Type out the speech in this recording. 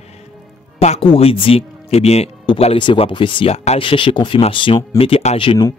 Pa kouri di, ebyen, ou pral resevwa pwofesi a. Al chèche konfimasyon, mete ajenou.